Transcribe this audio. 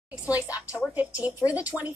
Takes place October 15th through the 20th.